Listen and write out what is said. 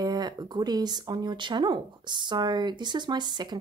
Goodies on your channel. So this is my second